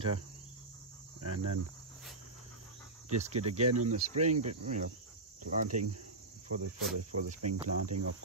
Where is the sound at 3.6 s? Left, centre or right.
Right.